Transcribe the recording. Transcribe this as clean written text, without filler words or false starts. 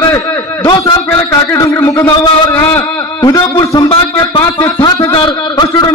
2 साल पहले काके डूंगरी मुकदमा हुआ और यहाँ उदयपुर संभाग के 5 से 7 हजार स्टूडेंट।